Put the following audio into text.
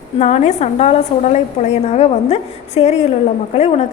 நானே சண்டாள சுடலை புலையனாக வந்து சேரியிலுள்ள மக்களை உனக்கு.